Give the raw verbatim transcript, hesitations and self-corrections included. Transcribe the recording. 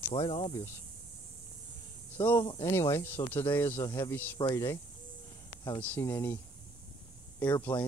Quite obvious. So anyway, so today is a heavy spray day. Haven't seen any airplanes.